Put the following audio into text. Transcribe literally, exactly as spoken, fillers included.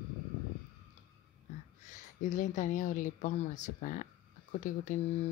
இதுலேயும் தனியாக ஒரு லிப் பாம் வச்சுப்பேன். குட்டி குட்டி.